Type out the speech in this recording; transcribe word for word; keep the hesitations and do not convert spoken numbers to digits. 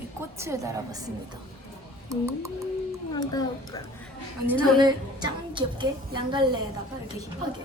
이 꽃을 달아봤습니다. 음, 언니는 오늘 짱 귀엽게 양갈래에다가 이렇게 힙하게.